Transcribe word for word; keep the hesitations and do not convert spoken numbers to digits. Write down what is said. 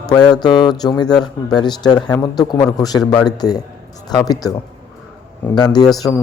প্রয়াত জমিদার ব্যারিস্টার হেমন্ত কুমার ঘোষের বাড়িতে স্থাপিত গান্ধী আশ্রম।